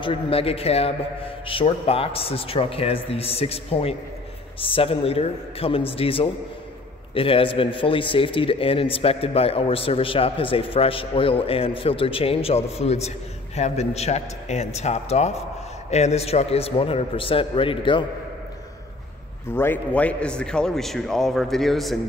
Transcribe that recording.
Megacab short box. This truck has the 6.7 liter Cummins diesel. It has been fully safetied and inspected by our service shop, has a fresh oil and filter change. All the fluids have been checked and topped off, and this truck is 100% ready to go. Bright white is the color. We shoot all of our videos in